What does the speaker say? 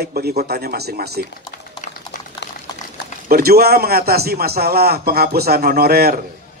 Bagi kotanya masing-masing. Berjuang mengatasi masalah penghapusan honorer.